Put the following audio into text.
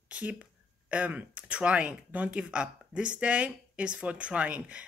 Keep trying. Don't give up. This day is for trying.